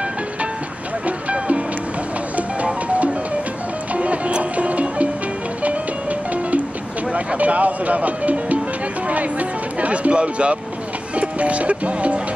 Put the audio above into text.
Like 1,000 of them. That's right. It just blows up.